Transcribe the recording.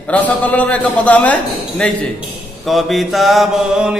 ରସକଲ୍ଲୋଳର ଏକ ପଦ ଆମେ ନେଇଛେ। କବିତା।